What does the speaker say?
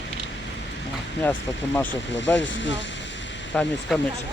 Miasto Tomaszów Lubelski. Tam jest Kamyszów.